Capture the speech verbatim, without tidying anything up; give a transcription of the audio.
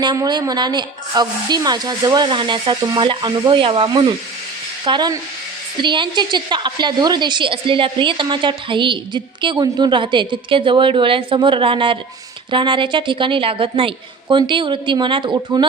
मनाने अगदी माझ्या जवळ राहण्याचा तुम्हाला अनुभव यावा म्हणून. कारण स्त्रियांचे चित्त आपल्या दूरदेशी असलेल्या प्रियतमाच्या ठायी जितके गुंतून राहते, तितके जवळ डोळ्यांसमोर राहणार राहणाऱ्याच्या ठिकाणी लागत नाही. कोणतीही वृत्ती मनात उठूनच.